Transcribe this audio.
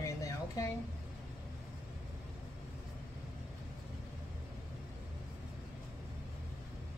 In there, okay?